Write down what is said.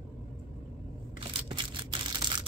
(no speech)